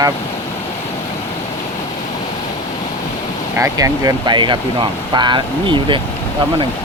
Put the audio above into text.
ครับ ขาแข็งเกินไปครับพี่น้องปลามีอยู่เด้ว่ามัน